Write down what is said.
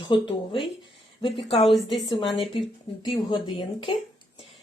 Готовий. Випікалось десь у мене півгодинки.